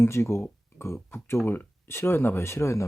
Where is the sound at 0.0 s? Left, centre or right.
Left.